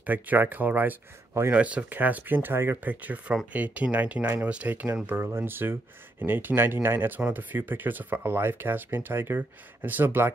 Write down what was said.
Picture I colorized. Well, you know, it's a Caspian tiger picture from 1899. It was taken in Berlin Zoo in 1899. It's one of the few pictures of a live Caspian tiger. And this is a black